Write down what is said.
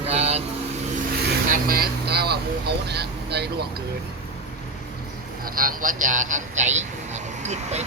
การ ตี้ผ่านมา ถ้าว่าหมู่เฮานะฮะ ได้ล่วงเกินทางวาจา ทางใจ๋ กึ๊ดไป